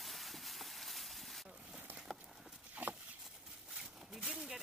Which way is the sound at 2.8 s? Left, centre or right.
Right.